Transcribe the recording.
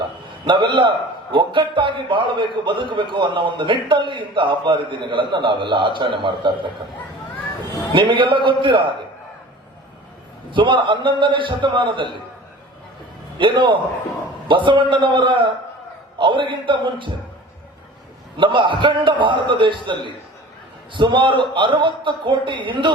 ನಾವೆಲ್ಲ ಒಗ್ಗಟ್ಟಾಗಿ ಬಾಳಬೇಕು, ಬದುಕಬೇಕು ಅನ್ನೋ ಒಂದು ನಿಟ್ಟಿನಲ್ಲಿ ಇಂಥ ಹಬ್ಬ ಹರಿದಿನಗಳನ್ನ ನಾವೆಲ್ಲ ಆಚರಣೆ ಮಾಡ್ತಾ ಇರ್ತಕ್ಕಂಥ. ನಿಮಗೆಲ್ಲ ಗೊತ್ತಿರೋ ಹಾಗೆ ಸುಮಾರು 11ನೇ ಶತಮಾನದಲ್ಲಿ ಏನು ಬಸವಣ್ಣನವರ ಅವರಿಗಿಂತ ಮುಂಚೆ ನಮ್ಮ ಅಖಂಡ ಭಾರತ ದೇಶದಲ್ಲಿ ಸುಮಾರು 60 ಕೋಟಿ ಹಿಂದೂ.